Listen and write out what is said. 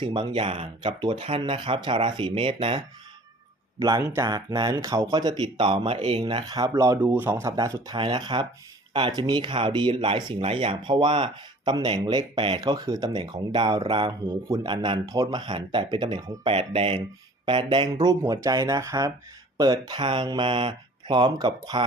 สิ่งบางอย่างกับตัวท่านนะครับ ชาวราศีเมษนะ หลังจากนั้นเขาก็จะติดต่อมาเองนะครับ รอดู 2 สัปดาห์สุดท้ายนะครับ อาจจะมีข่าวดีหลายสิ่งหลายอย่าง เพราะว่าตำแหน่งเลข 8 ก็คือตำแหน่งของดาวราหูคุณอนันต์โทษมหันต์แต่เป็นตำแหน่งของ 8 แดง 8 แดงรูปหัวใจนะครับ เปิดทางมาพร้อมกับความ